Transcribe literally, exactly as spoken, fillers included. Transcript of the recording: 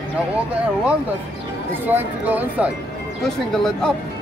Now all the air around us is trying to go inside, pushing the lid up.